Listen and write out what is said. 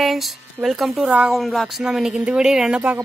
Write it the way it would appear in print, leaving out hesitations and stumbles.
Friends, welcome to Raghavan vlogs. நம்ம இன்றைக்கி இந்த வீடியோவில் என்ன பார்க்க